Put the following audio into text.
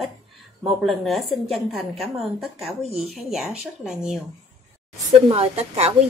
Ích. Một lần nữa xin chân thành cảm ơn tất cả quý vị khán giả rất là nhiều. Xin mời tất cả quý.